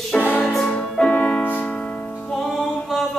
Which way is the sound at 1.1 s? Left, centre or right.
Left.